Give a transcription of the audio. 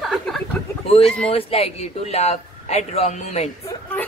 Who is most likely to laugh at wrong moments?